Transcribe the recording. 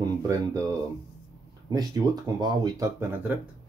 Un brand neștiut, cumva uitat pe nedrept.